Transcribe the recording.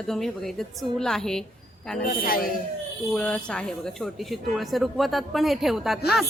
तुम्ही बघा, इथे चूल आहे, त्यानंतर हे बघा, तुळस आहे बघा, छोटीशी तुळस आहे. रुखवतात पण हे ठेवतात ना.